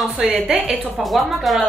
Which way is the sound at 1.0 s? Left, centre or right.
Centre.